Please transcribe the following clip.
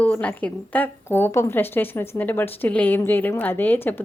నాకు ఎంత కోపం, ఫ్రస్ట్రేషన్ వచ్చిందంటే, బట్ స్టిల్ ఏం చేయలేము. అదే చెప్పు.